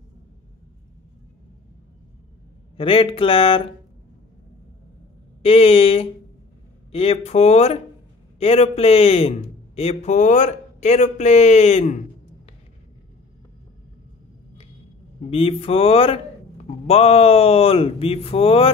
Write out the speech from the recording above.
Red color. A for aeroplane. A for aeroplane. B for ball. B for